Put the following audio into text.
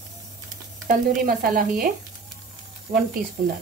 तंदूरी मसाला है ये 1 टीस्पून डाल।